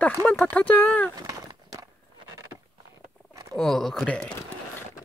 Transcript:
한 번 더 타자. 그래.